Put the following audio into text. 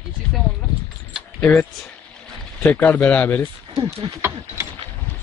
Evet. Tekrar beraberiz.